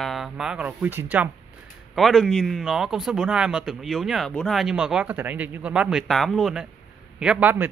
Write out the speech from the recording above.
Mã của nó Q900. Các bác đừng nhìn nó công suất 42 mà tưởng nó yếu nhá. 42 nhưng mà các bác có thể đánh được những con bát 18 luôn đấy. Ghép bát 18.